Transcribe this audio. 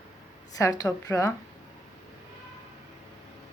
Sert toprağa.